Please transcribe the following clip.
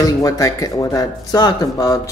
What I talked about.